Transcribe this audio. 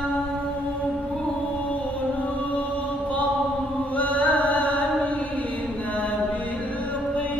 كونوا قوامين بالقسط.